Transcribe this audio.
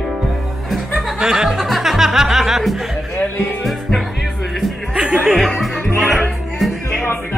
It's confusing.